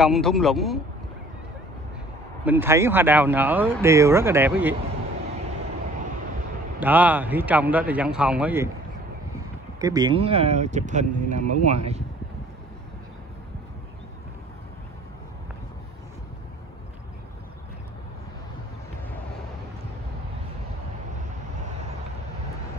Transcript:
Trong thung lũng mình thấy hoa đào nở đều rất là đẹp quý vị. Đó, phía trong đó là văn phòng đó gì. Cái biển chụp hình thì nằm ở ngoài.